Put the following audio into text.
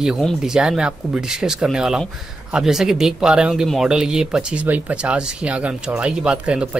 ये home design मैं आपको डिस्कस करने वाला हूँ। आप जैसा कि देख पा रहे होंगे मॉडल ये 25 बाई 50 की अगर हम चौड़ाई की बात करें तो।